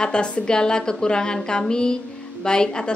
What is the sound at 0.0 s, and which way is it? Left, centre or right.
Speech, centre.